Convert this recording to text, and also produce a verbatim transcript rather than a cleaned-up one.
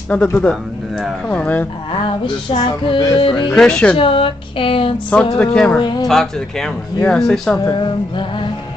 No, the, the, the. Um, no. Come on, man. I wish I could right Christian, your cancer talk to the camera. Talk to the camera. Yeah, say something.